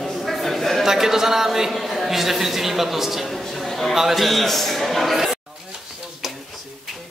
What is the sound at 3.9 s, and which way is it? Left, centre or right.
A man's voice, centre.